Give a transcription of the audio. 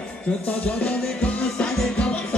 จนต่อจอตอนนี้เขาอาศัยเขา